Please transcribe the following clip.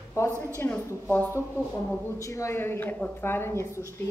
Posvećenost u postupku omogućila joj je otvaranje suštine.